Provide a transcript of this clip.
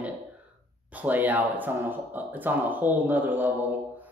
It play out. It's on a whole nother level.